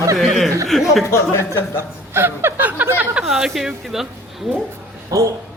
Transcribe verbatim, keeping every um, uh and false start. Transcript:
네. 코 아파 살짝 나 진짜로. 아, 개웃기다. 어? 어?